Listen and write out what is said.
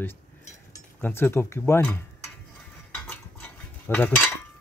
То есть в конце топки бани вот так вот.